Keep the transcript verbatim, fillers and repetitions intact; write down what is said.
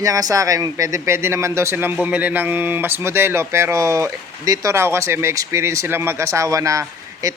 Niya nga sa akin, pwede, pwede naman daw silang bumili ng mas modelo, pero dito raw kasi may experience silang mag-asawa na.